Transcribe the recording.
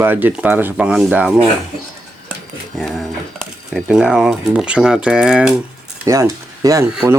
Budget para sa panghanda mo. Yan. Ito na oh. Buksan natin. Yan. Yan. Puno.